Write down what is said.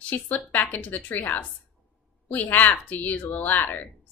She slipped back into the treehouse. We have to use the ladder,